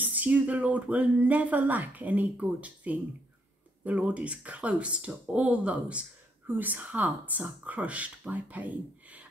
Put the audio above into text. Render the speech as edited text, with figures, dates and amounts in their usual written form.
Pursue the Lord will never lack any good thing. The Lord is close to all those whose hearts are crushed by pain.